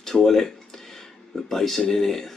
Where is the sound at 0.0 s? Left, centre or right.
Centre.